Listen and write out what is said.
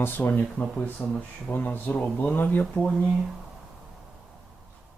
Panasonic написано, що вона зроблена в Японії.